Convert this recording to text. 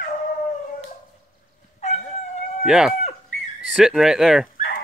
Yeah, sitting right there.